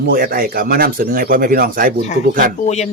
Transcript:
โมแอดไอกับมานำเสนอให้พ่อแม่พี่น้องสายบุญทุกๆท่าน ปู่ย